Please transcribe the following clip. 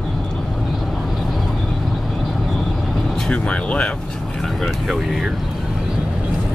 To my left, and I'm going to show you here.